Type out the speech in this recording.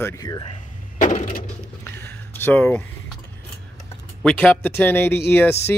Hood here. So we kept the 1080 ESC.